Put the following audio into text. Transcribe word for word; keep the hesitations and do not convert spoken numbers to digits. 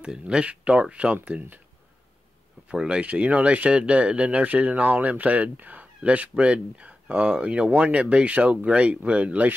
Let's start something for Lisa. You know, they said, the, the nurses and all them said, let's spread, uh, you know, wouldn't it be so great for Lisa?